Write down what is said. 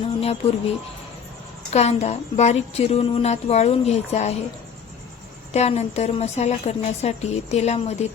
बनवण्यापूर्वी कांदा बारीक चिरून उन्हात वाळवून घ्यायचा आहे. त्यानंतर मसाला करण्यासाठी तेलामध्ये.